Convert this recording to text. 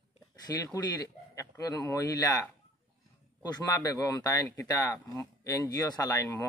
শিলকুড়ির একজন মহিলা কুসমা বেগম, তাইন কিতা এনজিও চালাইন।